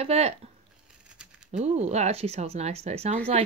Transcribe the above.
Of it. Ooh, that actually sounds nice though. It sounds like